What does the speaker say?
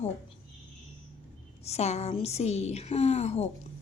6 3 4 5 6.